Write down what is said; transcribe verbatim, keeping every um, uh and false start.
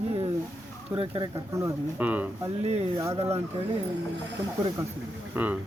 ತುರುವೇಕೆರೆ ಕರ್ಕೊಂಡು ಹೋದ್ವಿ. ಹ್ಞೂ. ಅಲ್ಲಿ ಆಗಲ್ಲ ಅಂತೇಳಿ ತುಮಕೂರಿಗೆ ಕಳಿಸಿದ್ವಿ. ಹ್ಞೂ.